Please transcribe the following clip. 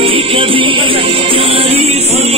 कभी।